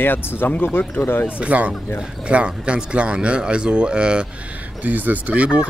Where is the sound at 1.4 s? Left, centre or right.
Right.